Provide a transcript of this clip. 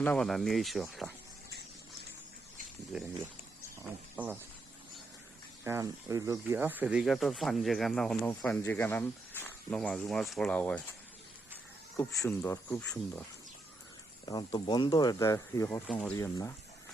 বানানি হয়েছে একটা যে এখন হইল গিয়া ফেরিঘাটের ফানজেগানা, অন ফানজেগানা নমাজ উমাজ পড়া হয়। খুব সুন্দর, খুব সুন্দর। এখন তো বন্ধ, এটা ইয়ে করতে পারিয়েন না।